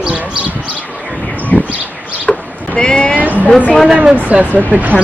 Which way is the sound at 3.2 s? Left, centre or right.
Right.